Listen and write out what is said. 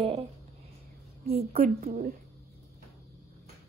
Yeah, good boy.